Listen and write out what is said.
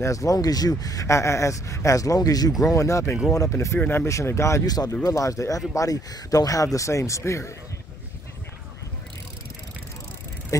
As long as you growing up and growing up in the fear and admiration of God, you start to realize that everybody don't have the same spirit. And